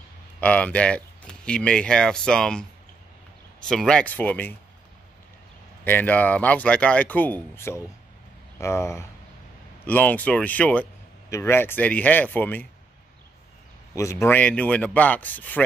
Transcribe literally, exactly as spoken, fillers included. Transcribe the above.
Um, that he may have some, some racks for me. And, um, I was like, all right, cool. So, uh, long story short, the racks that he had for me was brand new in the box, fresh.